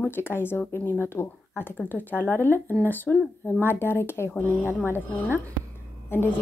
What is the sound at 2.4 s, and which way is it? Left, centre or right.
Speech, right.